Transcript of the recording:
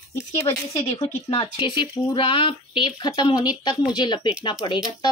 इसके वजह से देखो कितना अच्छे से पूरा टेप खत्म होने तक मुझे लपेटना पड़ेगा, तब।